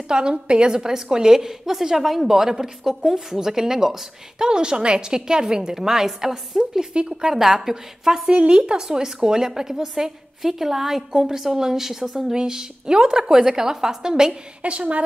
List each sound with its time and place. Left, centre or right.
0.1 s a woman's voice: right
4.5 s a woman's voice: right
5.8 s a woman's voice: centre
6.9 s a woman's voice: right
7.2 s a woman's voice: centre
8.3 s a woman's voice: right; by 11.1 s centre
11.1 s a woman's voice: centre
12.4 s a woman's voice: right
14.6 s a woman's voice: right